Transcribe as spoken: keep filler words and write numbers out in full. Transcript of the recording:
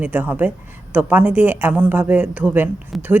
নিতে হবে। তো পানি দিয়ে এমনভাবে ধুবেন, ধুই।